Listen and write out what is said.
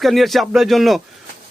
নিয়ে এসেছি আপনার জন্য।